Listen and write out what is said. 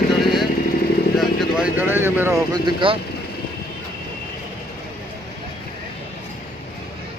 खड़ी है, ये अंकित भाई खड़े, ये मेरा ऑफिस दिखा।